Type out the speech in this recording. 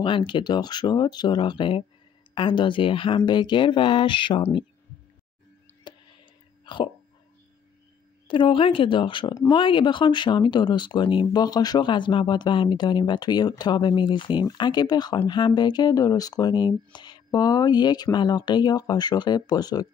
روغن که داغ شد، سراغ اندازه همبرگر و شامی. خب روغن که داغ شد، ما اگه بخوایم شامی درست کنیم با قاشق از مواد برمی‌داریم و توی تابه می‌ریزیم. اگه بخوایم همبرگر درست کنیم با یک ملاقه یا قاشق بزرگ.